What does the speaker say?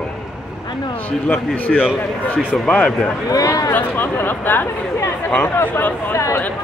I know. She lucky she survived that. Yeah. Lost control of that. Huh? Lost control.